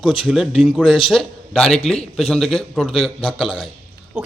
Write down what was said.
ছেলে ড্রিঙ্ক করে এসে ডাইরেক্টলি পেছন থেকে টোটো থেকে ধাক্কা লাগায়।